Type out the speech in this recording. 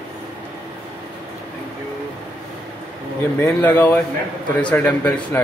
ये मेन लगा हुआ है 63 एम्पेयर।